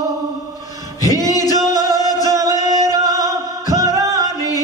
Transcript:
हिजो जलेर खरानी।